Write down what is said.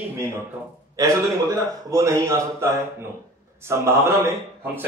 May not come. ऐसा तो नहीं बोलते ना वो नहीं आ सकता है, नो। संभावना में हम।